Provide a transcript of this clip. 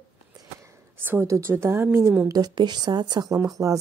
Soyuducuda minimum 4-5 saat saxlamaq lazımdır.